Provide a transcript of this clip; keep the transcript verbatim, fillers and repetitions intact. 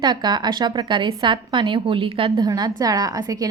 टाका. अशा प्रकारे सात पाने होलिका दहनात जाळा. असे केले.